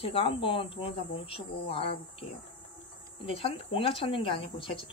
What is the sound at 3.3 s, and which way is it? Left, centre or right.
Speech, centre.